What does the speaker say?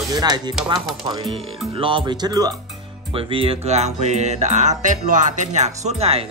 Như thế này thì các bác không khỏi lo về chất lượng, bởi vì cửa hàng về đã test loa test nhạc suốt ngày.